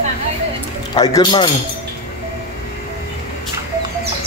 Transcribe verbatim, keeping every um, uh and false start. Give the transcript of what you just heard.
I good man.